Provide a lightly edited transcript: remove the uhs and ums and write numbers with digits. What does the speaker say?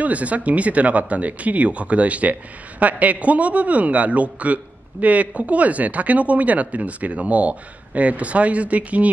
応ですね、さっき見せてなかったんで、キリを拡大して、はい、この部分が6。で、ここがですね、タケノコみたいになってるんですけれども、サイズ的に